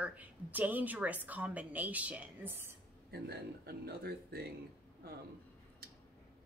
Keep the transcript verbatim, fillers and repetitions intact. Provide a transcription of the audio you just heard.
Dangerous combinations. And then another thing, um,